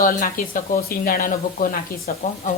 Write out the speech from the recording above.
તલ નાખી શકો, સિંગદાણાનો ભૂક્કો નાખી શકો.